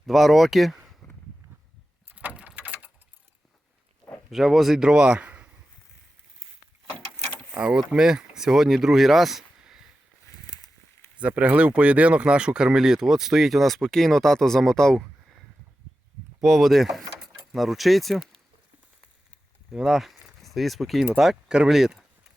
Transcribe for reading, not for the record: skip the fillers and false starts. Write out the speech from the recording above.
2 роки. Вже возить дрова. А от ми сьогодні другий раз запрягли в поєдинок нашу Кармеліту. От стоїть вона спокійно, тато замотав поводи на ручицю. І вона стоїть спокійно, так, Кармеліта?